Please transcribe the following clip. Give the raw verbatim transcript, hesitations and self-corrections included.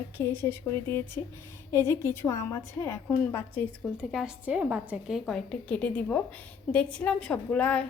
খেয়ে শেষ করে দিয়েছি। এই যে কিছু আম আছে, এখন বাচ্চা স্কুল থেকে আসছে, বাচ্চাকে কয়েকটা কেটে দিব। দেখছিলাম সবগুলা।